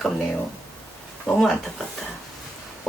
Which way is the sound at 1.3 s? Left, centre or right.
Centre.